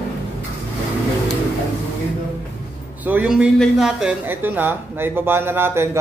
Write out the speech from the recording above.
So yung main line natin, ito na, naibaba na natin.